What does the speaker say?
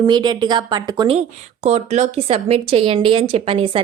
ఇమీడియట్గా పట్టుకుని కోర్టులోకి సబ్మిట్ చేయండి అని చెప్పని.